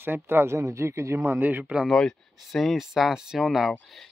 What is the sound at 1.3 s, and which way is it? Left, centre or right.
Speech, right.